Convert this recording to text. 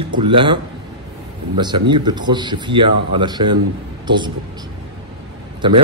كلها المسامير بتخش فيها علشان تظبط. تمام.